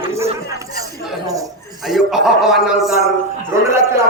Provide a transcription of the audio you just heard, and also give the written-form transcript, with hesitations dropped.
అయ్యో అని అవుతారు. 2 లక్షల.